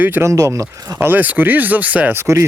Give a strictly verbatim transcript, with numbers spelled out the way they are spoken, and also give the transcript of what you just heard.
Рандомно. Але скоріш за все, скоріш.